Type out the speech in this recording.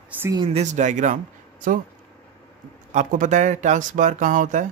See in this diagram. So आपको पता है टास्क बार कहाँ होता है?